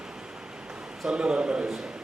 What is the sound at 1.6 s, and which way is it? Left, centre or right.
Speech, centre.